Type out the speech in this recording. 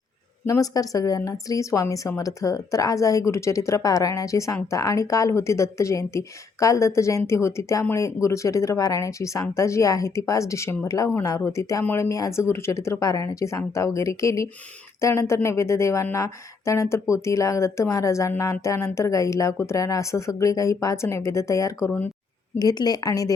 नमस्कार सगळ्यांना, श्री स्वामी समर्थ. तर आज आहे गुरुचरित्र पारायणाची सांगता आणि काल होती दत्त जयंती. काल दत्त जयंती होती, त्यामुळे गुरुचरित्र पारायणाची सांगता जी आहे ती 5 डिसेंबरला होणार होती. त्यामुळे मी आज गुरुचरित्र पारायणाची सांगता वगैरे केली. त्यानंतर नैवेद्य देवांना, त्यानंतर पोतीला, दत्त महाराजांना, त्यानंतर गाईला, कुत्र्यांना असं सगळे काही 5 नैवेद्य तयार करून घेतले आणि.